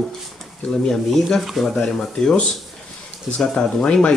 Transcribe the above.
Pela minha amiga, pela Dária Mateus, resgatado lá em